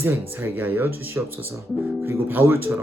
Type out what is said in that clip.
인생 살게 하여 주시옵소서. 그리고 바울처럼